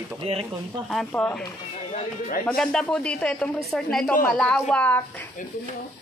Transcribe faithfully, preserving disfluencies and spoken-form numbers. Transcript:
Ayan po. Maganda po dito itong resort na ito, malawak.